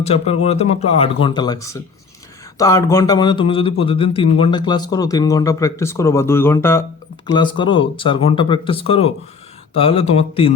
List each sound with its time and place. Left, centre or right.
0.0 s speech: centre